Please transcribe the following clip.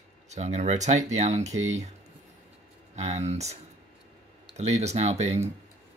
So I'm going to rotate the Allen key, and the lever's now being